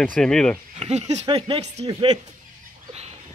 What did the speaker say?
Didn't see him either. He's right next to you, babe.